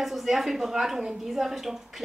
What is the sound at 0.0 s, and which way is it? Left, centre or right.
A woman's voice, centre.